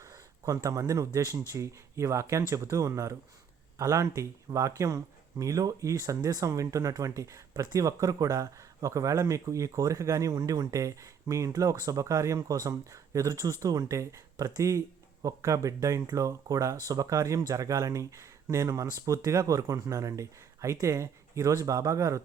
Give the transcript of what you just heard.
కొంతమందిని ఉద్దేశించి ఈ వాక్యాన్ని చెబుతూ ఉన్నారు. అలాంటి వాక్యం మీలో ఈ సందేశం వింటున్నటువంటి ప్రతి ఒక్కరు కూడా ఒకవేళ మీకు ఈ కోరిక కానీ ఉండి ఉంటే, మీ ఇంట్లో ఒక శుభకార్యం కోసం ఎదురుచూస్తూ ఉంటే ప్రతి ఒక్క బిడ్డ ఇంట్లో కూడా శుభకార్యం జరగాలని నేను మనస్ఫూర్తిగా కోరుకుంటున్నానండి. అయితే ఈరోజు బాబాగారు